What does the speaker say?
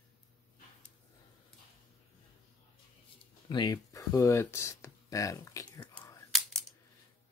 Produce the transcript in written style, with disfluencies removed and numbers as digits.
And then you put the battle gear on.